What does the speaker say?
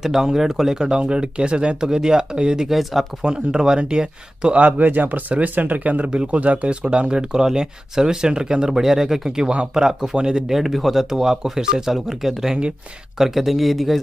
Downgrade को लेकर downgrade कैसे जाएं, तो यदि गाइस आपका phone under warranty है तो आप गाइस यहाँ पर सर्विस सेंटर के अंदर बिल्कुल जाकर इसको डाउनग्रेड करवा लें। सर्विस सेंटर के अंदर बढ़िया रहेगा, क्योंकि वहाँ पर आपका फ़ोन यदि डेड भी हो जाए तो वो आपको फिर से चालू करके देंगे। यदि गाइस।